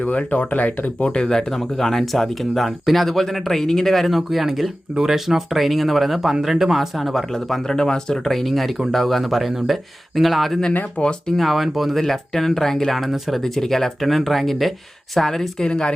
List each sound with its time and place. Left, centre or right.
0.0 s speech: left
1.0 s speech: centre
11.0 s speech: left
11.3 s speech: centre